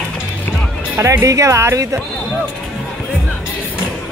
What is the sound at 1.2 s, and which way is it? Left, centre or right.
Speech, right.